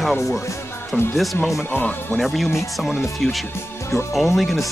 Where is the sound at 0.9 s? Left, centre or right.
Left.